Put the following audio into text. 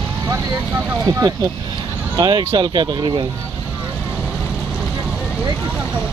एक साल का हाँ, एक साल का है तकरीबन।